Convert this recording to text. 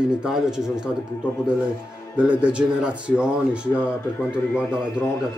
In Italia ci sono state purtroppo delle degenerazioni, sia per quanto riguarda la droga che